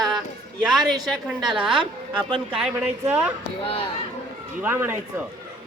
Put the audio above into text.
या रेषाखंडाला आपण काय म्हणायचं? जीवा म्हणायचं.